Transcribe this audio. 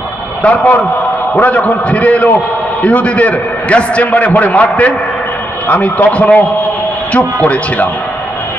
তারপর ওরা যখন ফিরে এলো ইহুদিদের গ্যাস চেম্বারে ভরে মারতে, আমি তখনও চুপ করেছিলাম।